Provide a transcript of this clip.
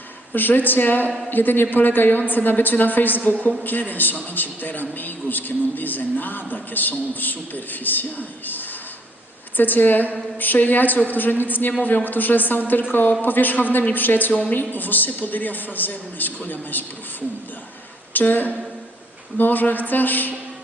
Życie jedynie polegające na byciu na Facebooku? Querem somente ter amigos que não dizem nada, que são superficiais? Chcecie przyjaciół, którzy nic nie mówią, którzy są tylko powierzchownymi przyjaciółmi? Ou você poderia fazer uma escolha mais profunda? Czy może chcesz